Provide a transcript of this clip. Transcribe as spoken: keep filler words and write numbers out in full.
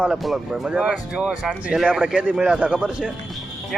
હાલે પુલકભાઈ, મજામાં? બસ જો, શાંતિ. છેલ્લે આપણે કેદી મળ્યા હતા, ખબર છે?